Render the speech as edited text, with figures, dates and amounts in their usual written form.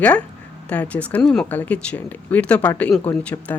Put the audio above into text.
తయారు చేసుకొని మీ మొక్కలకి ఇచ్చేయండి. వీటితో పాటు ఇంకొన్ని చెప్తాను.